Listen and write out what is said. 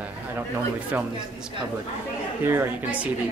I don't normally film this public. Here you can see the